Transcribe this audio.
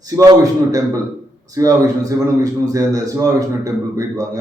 Siva Vishnu temple, Siva Vishnu, சிவனும் விஷ்ணுவும் சேர்ந்த சிவா விஷ்ணு டெம்பிள் போயிட்டு வாங்க.